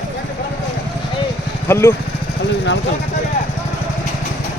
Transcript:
ಹಲ್ಲು? ಅಲ್ಲಿ 4.